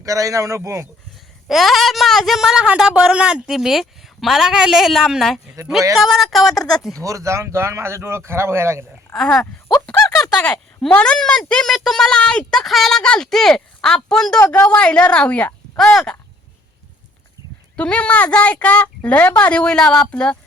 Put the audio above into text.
करायला ना बोंब. ए, माझे मला हांडा भरून आणते मी. मला काय लय लांब नाही. इथं मी कवा ना कवा तर जाते. धूर जाऊन जाऊन माझं डोळं खराब व्हायला लागलं. हा, उपकार करता काय? म्हणून म्हणते मी तुम्हाला आयत खायला घालते, आपण दोघं वायलं राहूया, कळलं का? तुम्ही माझं ऐका, लय भारी होईल अहो आपलं.